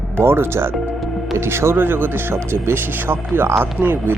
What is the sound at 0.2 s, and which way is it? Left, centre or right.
Speech, right.